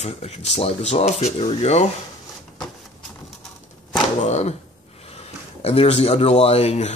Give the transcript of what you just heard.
I can slide this off. Yeah, there we go. Hold on. And there's the underlying